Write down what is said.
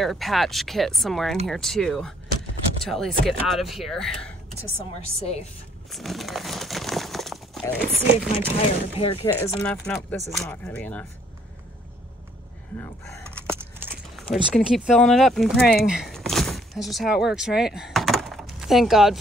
Patch kit somewhere in here too, to at least get out of here to somewhere safe. What's in here? Okay, let's see if my tire repair kit is enough. Nope, this is not going to be enough. Nope. We're just going to keep filling it up and praying. That's just how it works, right? Thank God.